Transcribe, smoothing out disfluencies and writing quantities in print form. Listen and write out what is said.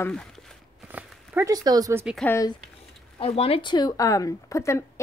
purchased those was because I wanted to put them